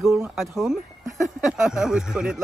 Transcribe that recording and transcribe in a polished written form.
At home, I would call it.